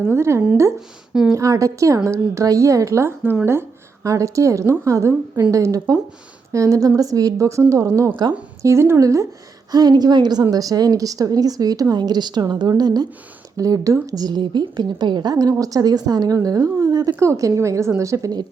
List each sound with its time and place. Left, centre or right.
0.1 s speech: right
1.4 s a woman's voice: right
4.0 s a woman's voice: right
9.7 s a woman's voice: right
10.5 s a woman's voice: right
13.6 s a woman's voice: right
14.3 s a woman's voice: right
15.4 s a woman's voice: right
17.2 s a woman's voice: right